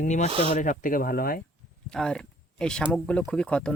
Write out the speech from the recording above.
চিংড়ি মাছটা হলে সব থেকে ভালো হয়। আর এই শামুকগুলো খুবই খতরনাক।